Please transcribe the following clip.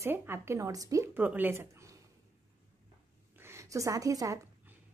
से आपके नोट्स भी ले सकते हैं। सो साथ ही साथ।